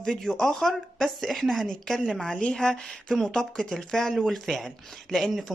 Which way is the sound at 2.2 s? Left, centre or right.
Centre.